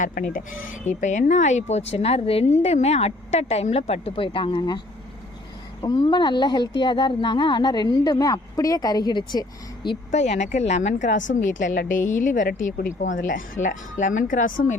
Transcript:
பண்ணிட்டேன். இப்போ என்ன ஆகி போச்சுன்னா ரெண்டுமே அட் அ டைமில் பட்டு போயிட்டாங்கங்க. ரொம்ப நல்ல ஹெல்த்தியாக தான் இருந்தாங்க. ஆனால் ரெண்டுமே அப்படியே கருகிடுச்சு. இப்போ எனக்கு லெமன் கிராஸும் வீட்டில் இல்லை. டெய்லி வேறு டீ குடிப்போம். அதில் இல்லை லெமன் கிராஸும்.